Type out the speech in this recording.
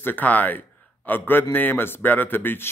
Kai, a good name is better to be